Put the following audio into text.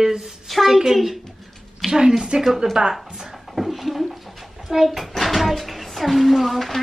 Is trying to stick up the bats. Like some more.